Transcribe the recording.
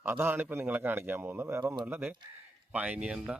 അതാണ് ഇപ്പം നിങ്ങളെ കാണിക്കാൻ പോകുന്നത്. വേറെ ഒന്നുമല്ല, അതേ പയനിയറിന്റെ.